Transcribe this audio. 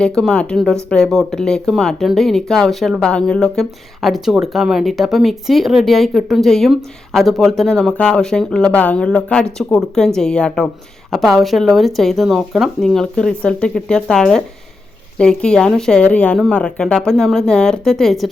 മാറ്റുന്നുണ്ട്, ഒരു സ്പ്രേ ബോട്ടിലേക്ക് മാറ്റുന്നുണ്ട്, എനിക്ക് ആവശ്യമുള്ള ഭാഗങ്ങളിലൊക്കെ അടിച്ചു കൊടുക്കാൻ വേണ്ടിയിട്ട്. അപ്പോൾ മിക്സി റെഡിയായി കിട്ടും ചെയ്യും. അതുപോലെ തന്നെ നമുക്ക് ആവശ്യമുള്ള ഭാഗങ്ങളിലൊക്കെ അടിച്ചു കൊടുക്കുകയും ചെയ്യാം കേട്ടോ. അപ്പോൾ ആവശ്യമുള്ളവർ ചെയ്ത് നോക്കണം. നിങ്ങൾക്ക് റിസൾട്ട് കിട്ടിയാൽ താഴെ ലൈക്ക് ചെയ്യാനും ഷെയർ ചെയ്യാനും മറക്കണ്ട. അപ്പം നമ്മൾ നേരത്തെ തേച്ചിട്ട്.